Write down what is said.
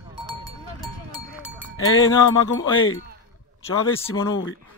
No, ma come... Ce l'avessimo noi.